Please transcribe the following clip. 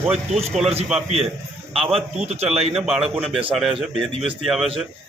હોય તો જ સ્કોલરશીપ આપીએ, આવા તૂત ચલાવીને બાળકોને બેસાડ્યા છે. 2 દિવસથી આવે છે.